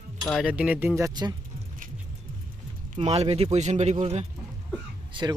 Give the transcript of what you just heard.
তা এটা দিনের দিন যাচ্ছে, মাল বেঁধে পজিশন বেরিয়ে পড়বে সেরকম।